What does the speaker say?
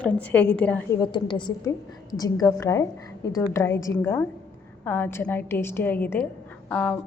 Friends, ಹೇಗಿದ್ದೀರಾ? ಇವತ್ತಿನ recipe ಜಿಂಗ fry. ಇದು ಡ್ರೈ ಜಿಂಗ, ಚೆನ್ನಾಗಿ ಟೇಸ್ಟಿಯಾಗಿದೆ.